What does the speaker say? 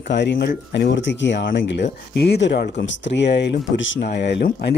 കാര്യങ്ങൾ അനുവർത്തിക്കുകയാണെങ്കിൽ ഏതൊരാൾക്കും, സ്ത്രീയായാലും പുരുഷനായാലും, അതിന്റെ